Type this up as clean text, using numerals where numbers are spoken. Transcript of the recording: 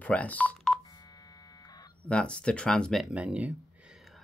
Press. That's the transmit menu.